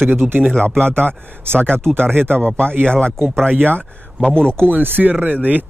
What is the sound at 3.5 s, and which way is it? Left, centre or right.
Speech, right.